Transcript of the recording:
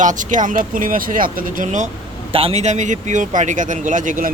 আজকে আমরা পূর্ণিমা শাড়ি আপনাদের জন্য দামি দামি যে পিওর পার্টি কাতানগুলো, যেগুলো।